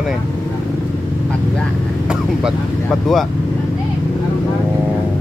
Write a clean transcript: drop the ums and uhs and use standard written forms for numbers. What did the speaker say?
Nih. 42. 42. Oh.